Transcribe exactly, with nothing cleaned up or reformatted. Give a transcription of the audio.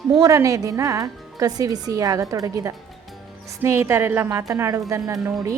ಮೂರನೇ ದಿನ ಕಸಿವಿಸಿಯಾಗತೊಡಗಿದ. ಸ್ನೇಹಿತರೆಲ್ಲ ಮಾತನಾಡುವುದನ್ನು ನೋಡಿ.